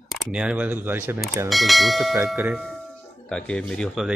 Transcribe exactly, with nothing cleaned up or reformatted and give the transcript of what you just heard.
नए आने वाले से गुजारिश है, मेरे चैनल को ज़रूर सब्सक्राइब करें ताकि मेरी हौसला।